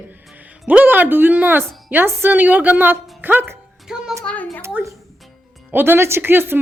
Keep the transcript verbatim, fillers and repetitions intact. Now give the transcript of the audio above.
Buralarda uyunmaz. Yastığını yorganını al. Kalk. Tamam anne. Oy. Odana çıkıyorsun.